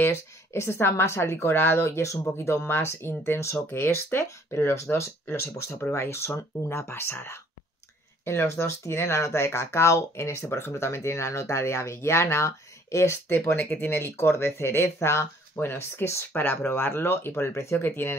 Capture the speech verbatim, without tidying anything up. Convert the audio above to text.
Este está más alicorado y es un poquito más intenso que este, pero los dos los he puesto a prueba y son una pasada. En los dos tienen la nota de cacao, en este por ejemplo también tiene la nota de avellana, este pone que tiene licor de cereza. Bueno, es que es para probarlo y por el precio que tienen.